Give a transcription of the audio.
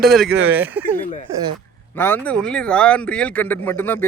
இருக்கிறவே. இல்ல, நான் வந்து only raw and real content மட்டும் தான்.